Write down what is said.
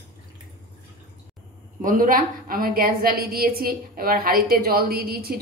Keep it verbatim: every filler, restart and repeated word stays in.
বন্ধুরা, আমি গ্যাস জ্বালিয়ে দিয়েছি, এবার হাঁড়িতে জল দিয়ে দিয়েছি।